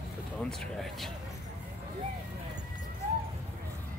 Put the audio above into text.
But don't stretch.